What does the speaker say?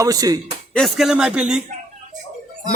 অবশ্যই। স্কেলে মাইপে লিখ।